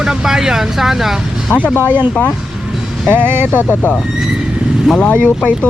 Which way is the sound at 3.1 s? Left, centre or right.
Right.